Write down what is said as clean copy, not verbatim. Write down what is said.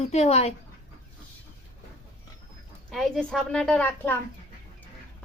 ধুতে হয়। এই যে সাবনাটা রাখলাম।